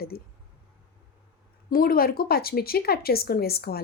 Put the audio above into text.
3 వరకు పచ్చిమిర్చి కట్ చేసుకొని వేసుకోవాలి.